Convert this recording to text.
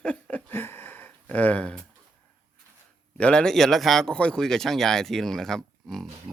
เออ เดี๋ยวรายละเอียดราคาก็ค่อยคุยกับช่างยายทีหนึ่งนะครับ